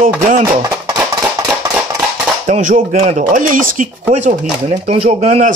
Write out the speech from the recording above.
Jogando, ó. Estão jogando. Olha isso, que coisa horrível, né? Estão jogando as